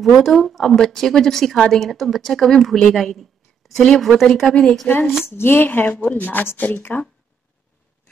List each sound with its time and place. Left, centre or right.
0.0 s a woman's voice: centre
5.2 s speech: left